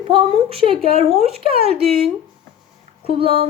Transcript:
Pamuk Şeker, hoş geldin. Kulağın.